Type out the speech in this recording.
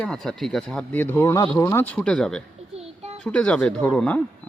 আচ্ছা ঠিক আছে, হাত দিয়ে ধরো না, ধরো না, ছুটে যাবে, ছুটে যাবে, ধরো না।